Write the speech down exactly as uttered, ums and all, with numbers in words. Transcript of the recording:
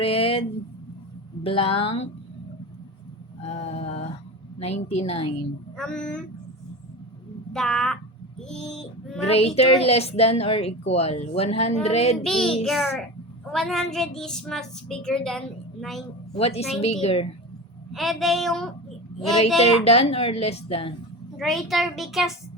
Blank uh, ninety-nine. Um, da, I, Greater, less than, or equal? one hundred um, bigger. one hundred is much bigger than nine. What is ninety. Bigger? Eh, de yung eh, de Greater than or less than? Greater because.